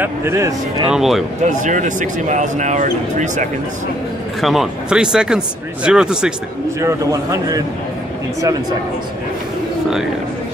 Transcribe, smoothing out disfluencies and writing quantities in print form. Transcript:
Yep, it is. Unbelievable. It does 0 to 60 miles an hour in 3 seconds. Come on. 3 seconds, 0 to 60. 0 to 100 in 7 seconds. Oh, yeah.